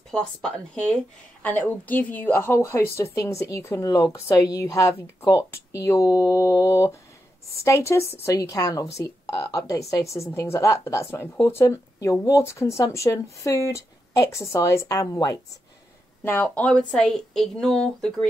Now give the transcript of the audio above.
Plus button here, and it will give you a whole host of things that you can log. So you have got your status, so you can obviously update statuses and things like that, but that's not important. Your water consumption, food, exercise and weight. Now, I would say ignore the green.